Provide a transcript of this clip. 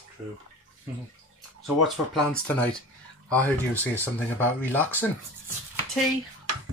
True. So what's for plans tonight? I heard you say something about relaxing. Tea.